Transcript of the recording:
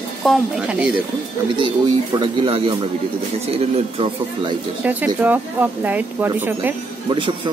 কম এখানে। এই দেখুন, আমি তো ওই প্রোডাক্টগুলো আগে আমরা ভিডিওতে দেখেছি। এটা হলো drop of light. এটা হচ্ছে drop of light body শপের। Body shop.